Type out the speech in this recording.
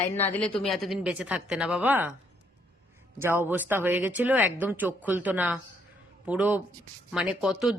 Line না দিলে তুমি এতদিন বেঁচে থাকতে না বাবা। যা অবস্থা হয়ে গেছিল, একদম চোখ খুলতো না পুরো, মানে কত।